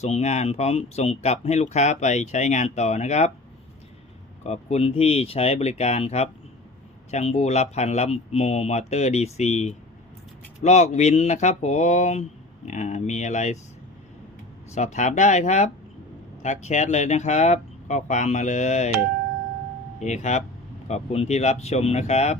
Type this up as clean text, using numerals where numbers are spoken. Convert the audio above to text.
ส่งงานพร้อมส่งกลับให้ลูกค้าไปใช้งานต่อนะครับ ขอบคุณที่ใช้บริการครับ ช่างบูรับพันรับโมมอเตอร์ DC ลอกวินนะครับผม มีอะไร สอบถามได้ครับ ทักแชทเลยนะครับ ข้อความมาเลย โอเคครับ ขอบคุณที่รับชมนะครับ